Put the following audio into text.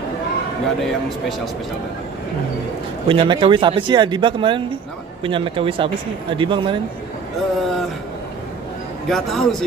Nggak ada yang spesial-spesial banget. Punya make a wish apa sih Adiba kemarin, Di? Kenapa? Punya make a wish apa sih Adiba kemarin? Nggak tahu sih.